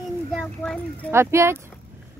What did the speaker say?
Опять?